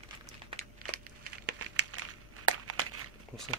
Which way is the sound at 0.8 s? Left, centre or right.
Right.